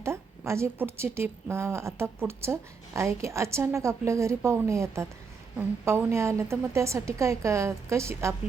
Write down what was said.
आता माझी पुढची टीप, आता पुढचं आहे की अचानक आपल्या घरी पाहुणे येतात. पाहुणे आले तर मग त्यासाठी काय कशी आपली.